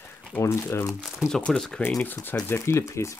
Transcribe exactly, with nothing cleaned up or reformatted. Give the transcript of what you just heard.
Und ähm, finde es auch cool, dass Square Enix zurzeit sehr viele P S